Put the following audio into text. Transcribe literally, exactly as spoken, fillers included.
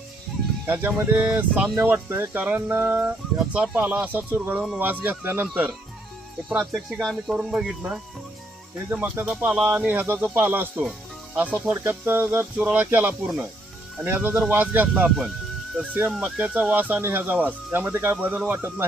ह्याच्यामध्ये साम्य वाटतंय, कारण याचा पाला असा चुरगळून वास घेतल्यानंतर हे प्रात्यक्षिक आम्ही करून बघितलं. हे जे मकाचा पाला आणि ह्याचा जो पाला असतो असा थोडक्यात जर चुराळा केला पूर्ण आणि ह्याचा जर वास घेतला आपण तर सेम मक्याचा वास आणि ह्याचा वास यामध्ये काय बदल वाटत नाही.